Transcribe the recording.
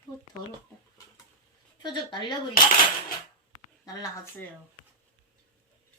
어, 더럽다. 표적 날려버리겠습니다. 날라갔어요.